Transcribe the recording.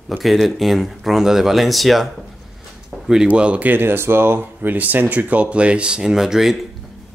Located in Ronda de Valencia, really well located as well, really centrical place in Madrid.